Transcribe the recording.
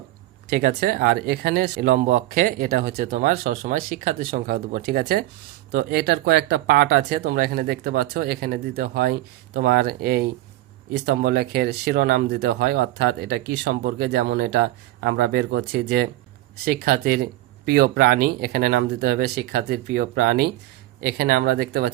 ঠিক আছে। আর এখানে লম্ব অক্ষে এটা হচ্ছে তোমার সবসময় শিক্ষার্থীর সংখ্যা দেবো, ঠিক আছে। তো এটার কয়েকটা পার্ট আছে, তোমরা এখানে দেখতে পাচ্ছ। এখানে দিতে হয় তোমার এই স্তম্ভলেখের শিরোনাম দিতে হয়, অর্থাৎ এটা কি সম্পর্কে, যেমন এটা আমরা বের করছি যে শিক্ষার্থীর প্রিয় প্রাণী, এখানে নাম দিতে হবে শিক্ষার্থীর প্রিয় প্রাণী। এখানে আমরা দেখতে পাচ্ছি।